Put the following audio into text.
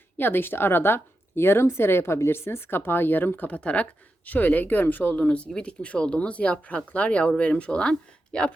Ya da işte arada yarım sera yapabilirsiniz. Kapağı yarım kapatarak şöyle görmüş olduğunuz gibi dikmiş olduğumuz yapraklar, yavru vermiş olan yapraklar.